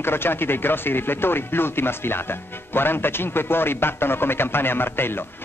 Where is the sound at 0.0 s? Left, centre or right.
Left.